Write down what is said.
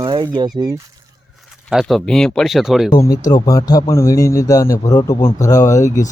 આવી ગયા છે. આજ તો ભીં પડશે થોડી. તો મિત્રો, ભાઠા પણ વીણી લીધા અને ભરોટું પણ ભરાવા આવી ગયું.